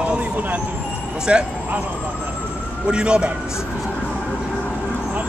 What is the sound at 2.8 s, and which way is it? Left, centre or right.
Speech, centre.